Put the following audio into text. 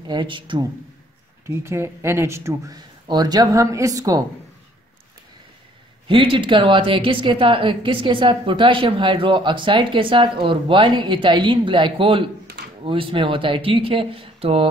H2, ठीक है, NH2। और जब हम इसको हीटेड करवाते हैं किसके साथ, पोटेशियम हाइड्रोक्साइड के साथ, और boiling ethylene glycol उसमें होता है, ठीक है। तो।